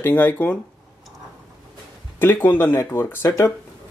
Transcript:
Icon, click on the network setup.